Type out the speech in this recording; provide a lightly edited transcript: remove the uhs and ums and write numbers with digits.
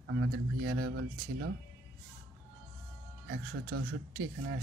আমাদের V allowable ছিল 164, এখানে।